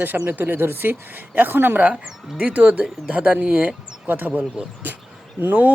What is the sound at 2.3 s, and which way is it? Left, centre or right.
Speech, right.